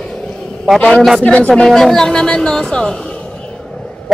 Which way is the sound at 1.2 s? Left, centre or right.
Left.